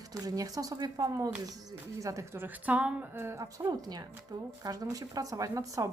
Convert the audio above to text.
Którzy nie chcą sobie pomóc i za tych, którzy chcą. Absolutnie. Tu każdy musi pracować nad sobą.